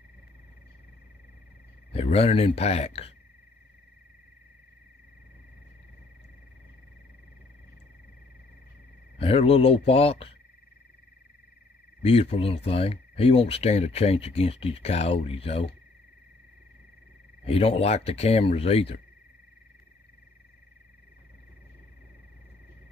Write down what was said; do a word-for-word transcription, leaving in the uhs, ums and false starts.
They're running in packs. And here's a little old fox. Beautiful little thing. He won't stand a chance against these coyotes, though. He don't like the cameras either.